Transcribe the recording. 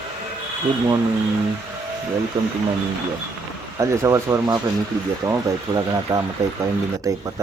Good morning, welcome to my new blog. આજે સવાર સવારમાં આપણે નીકળી ગયા હતા હો ભાઈ, થોડા ઘણા કામ હતા એ પેન્ડિંગ હતા એ.